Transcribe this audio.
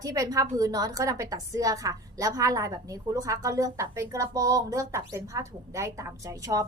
ที่เป็นผ้าพื้นเนาะก็นำไปตัดเสื้อค่ะ แล้วผ้าลายแบบนี้คุณลูกค้าก็เลือกตัดเป็นกระโปรง เลือกตัดเป็นผ้าถุงได้ตามใจชอบ